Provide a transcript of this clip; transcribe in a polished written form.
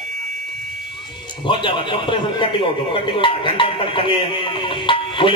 बहुत ज्यादा compressor cut गयो तो कट गयो, घंटा तक टंगे।